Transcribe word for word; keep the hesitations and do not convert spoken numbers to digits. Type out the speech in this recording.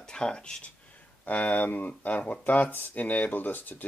Attached. Um, and what that's enabled us to do.